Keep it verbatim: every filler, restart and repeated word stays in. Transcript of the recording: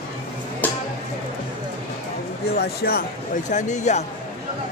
के बादशाह, पैसा नहीं क्या?